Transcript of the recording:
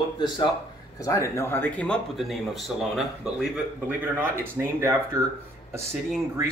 Look this up because I didn't know how they came up with the name of Salona, but believe it or not, it's named after a city in Greece.